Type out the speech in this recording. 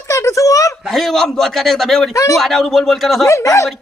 કાઢું છું આમ. નહીં, આમ દોત કાઢે તમે વળી. હું આડાવડું બોલ બોલ કરો છો. વળી.